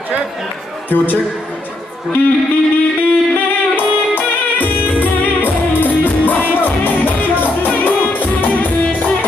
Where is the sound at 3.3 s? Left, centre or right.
Left.